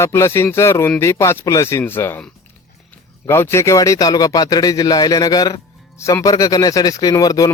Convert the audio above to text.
Plus inch, रुंदी 5+ inch. गाव चेकेवाडी, तालुका पाथर्डी, जिल्हा अहिल्यानगर. संपर्क करण्यासाठी स्क्रीनवर दोन.